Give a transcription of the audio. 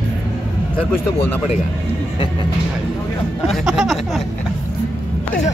Sir कुछ तो बोलना पड़ेगा।